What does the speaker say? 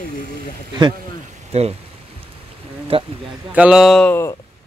Betul. Kalau.